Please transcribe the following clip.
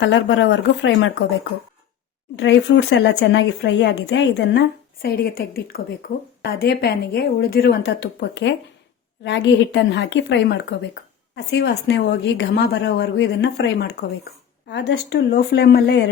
Colour ಬರೋವರೆಗೂ fry ಮಾಡ್ಕೋಬೇಕು. Dry fruits ಎಲ್ಲ ಚೆನ್ನಾಗಿ ಫ್ರೈ ಆಗಿದೆ. ಇದನ್ನು ಸೈಡಿಗೆ ತೆಗೆದಿಟ್ಕೋಬೇಕು. ಅದೇ ಪ್ಯಾನಿಗೆ ಉಳಿದಿರುವಂಥ ತುಪ್ಪಕ್ಕೆ ರಾಗಿ ಹಿಟ್ಟನ್ನು ಹಾಕಿ ಫ್ರೈ ಮಾಡ್ಕೋಬೇಕು. ಹಸಿ ವಾಸನೆ ಹೋಗಿ ಘಮ ಬರೋವರೆಗೂ ಇದನ್ನು ಫ್ರೈ ಮಾಡ್ಕೋಬೇಕು. ಆದಷ್ಟು ಲೋ ಫ್ಲೇಮಲ್ಲೇ.